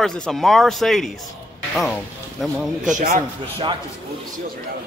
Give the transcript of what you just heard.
Is this a Mercedes? Oh, never mind. Let me cut this in. The shock just blew the seals right out of